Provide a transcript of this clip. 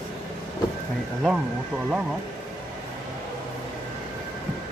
May alarm, auto alarm, oh.